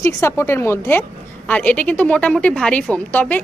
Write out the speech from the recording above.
stick সাপোর্টের মধ্যে, আর এটা কিন্তু মোটামুটি ভারী ফোম, তবে